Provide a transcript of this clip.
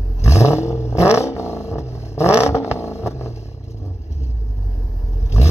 (no speech)